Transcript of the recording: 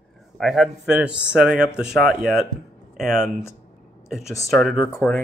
I hadn't finished setting up the shot yet, and it just started recording.